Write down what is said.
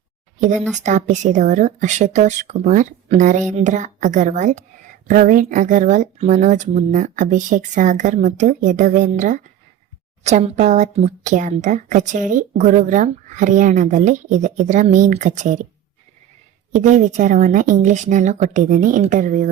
ಇದನ್ನು ಸ್ಥಾಪಿಸಿದವರು ಅಶುತೋಷ್ ಕುಮಾರ್, ನರೇಂದ್ರ ಅಗರ್ವಾಲ್, ಪ್ರವೀಣ್ ಅಗರ್ವಾಲ್, ಮನೋಜ್ ಮುನ್ನಾ, ಅಭಿಷೇಕ್ ಸಾಗರ್ ಮತ್ತು ಯದವೇಂದ್ರ ಚಂಪಾವತ್ ಮುಖ್ಯ ಅಂತ. ಕಚೇರಿ ಗುರುಗ್ರಾಮ್, ಹರಿಯಾಣದಲ್ಲಿ ಇದೆ ಇದರ ಮೇನ್ ಕಚೇರಿ. ಇದೇ ವಿಚಾರವನ್ನ ಇಂಗ್ಲಿಷ್ನಲ್ಲೂ ಕೊಟ್ಟಿದ್ದೀನಿ ಇಂಟರ್ವ್ಯೂ.